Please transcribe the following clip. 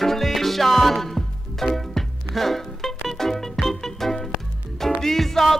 These are